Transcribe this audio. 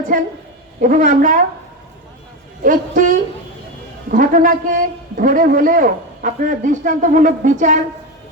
এবং আমরা একটি ঘটনাকে ধরে হলেও আপনারা দৃষ্টান্তমূলক বিচার।